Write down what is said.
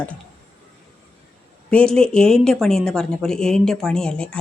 പേരിലെ ഏഴിന്റെ പണി എന്ന് പറഞ്ഞ പോലെ ഏഴിന്റെ പണിയല്ലേ.